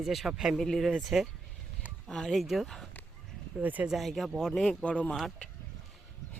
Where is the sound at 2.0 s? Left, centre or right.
Centre.